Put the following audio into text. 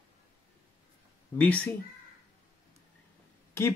BC. কি?